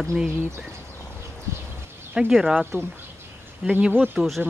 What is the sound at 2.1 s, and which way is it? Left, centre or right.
Speech, centre.